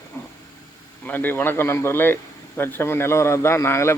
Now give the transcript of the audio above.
நன்றி, வணக்கம் நண்பர்களே. தற்சமயம் நிலவரம் தான் நாங்களே.